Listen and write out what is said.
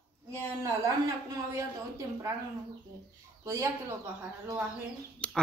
Y en la lámina, como había de hoy temprano, me dijo que podía que lo bajara, lo bajé.